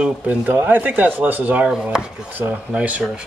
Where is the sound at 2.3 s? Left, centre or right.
Right.